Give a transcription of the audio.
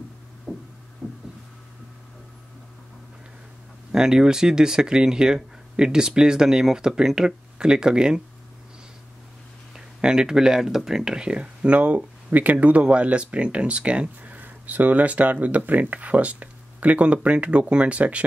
And you will see this screen here. It displays the name of the printer. Click again and it will add the printer here. Now we can do the wireless print and scan. So let's start with the print first. Click on the print document section.